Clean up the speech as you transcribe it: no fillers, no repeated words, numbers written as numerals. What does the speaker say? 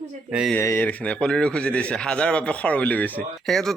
এই কলিৰো খুজি দিছে, হাজাৰ বাপে খৰ বুলি কৈছে। সেইটো।